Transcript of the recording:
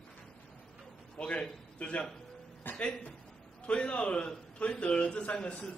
OK，就这样。哎，推得了这三个式。